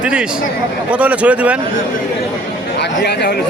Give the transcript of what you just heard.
30। কত হলে ছড়ে দিবেন?